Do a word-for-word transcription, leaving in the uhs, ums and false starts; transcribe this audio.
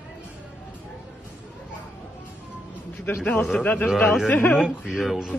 Дождался, да, дождался. Да, я не мог, я уже.